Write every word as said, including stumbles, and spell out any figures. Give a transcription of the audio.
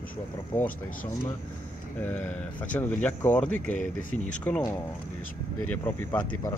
Su sua proposta, insomma, eh, facendo degli accordi che definiscono dei veri e propri patti.